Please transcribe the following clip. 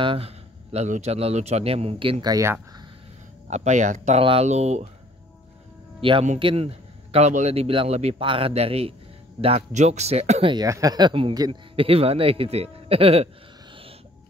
Lelucon-leluconnya mungkin kayak apa ya, terlalu ya mungkin kalau boleh dibilang lebih parah dari dark jokes ya, ya mungkin gimana gitu ya.